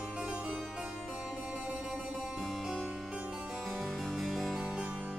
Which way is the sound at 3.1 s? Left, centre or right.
Centre.